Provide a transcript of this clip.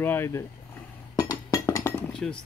Dried it. Just